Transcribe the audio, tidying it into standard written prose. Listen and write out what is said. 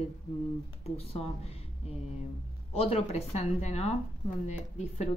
Puso otro presente, ¿no? Donde disfruta.